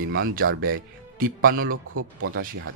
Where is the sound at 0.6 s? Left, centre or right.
Right.